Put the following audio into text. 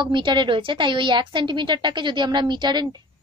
মিটারে রয়েছে, তাই ওই 1 সেন্টিমিটারটাকে যদি আমরা মিটারে